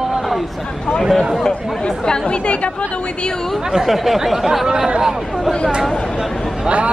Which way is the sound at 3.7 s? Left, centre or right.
Centre.